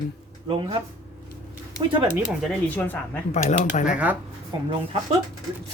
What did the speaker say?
ลงครับเฮ้ยถ้าแบบนี้ผมจะได้รีชวน3ไหม มันไปแล้วมันไปแล้ว ไหนครับ ผมลงทับปุ๊บ